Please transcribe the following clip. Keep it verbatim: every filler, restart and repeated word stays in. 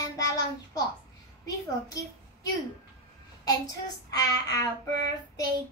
Panda lunchbox. We forgive you and choose are our birthday.